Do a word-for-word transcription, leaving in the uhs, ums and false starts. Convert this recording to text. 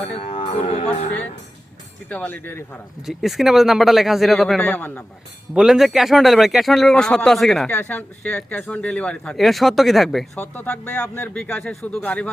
পূর্ব পাশে কিতাব Ali dairy farm. জি, স্ক্রিনে আমাদের নাম্বারটা লেখা আছে, এটা তো আপনার নাম্বার। আমার নাম্বার। বললেন যে cash on delivery, cash on delivery কোনো শর্ত আছে কিনা? Cash on cash on delivery থাকবে। এখানে শর্ত কি থাকবে? শর্ত থাকবে আপনার বিকাশে শুধু গাড়ি।